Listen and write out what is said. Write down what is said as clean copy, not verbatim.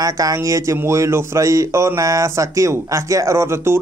ការងារជាមួយលោកស្រីអូណាសាគៀវ អគ្គរដ្ឋទូត។